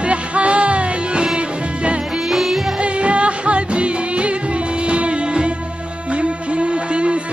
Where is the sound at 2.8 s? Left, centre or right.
Right.